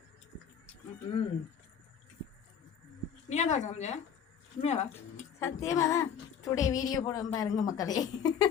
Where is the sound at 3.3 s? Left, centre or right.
Left.